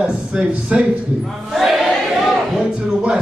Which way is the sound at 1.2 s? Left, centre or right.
Centre.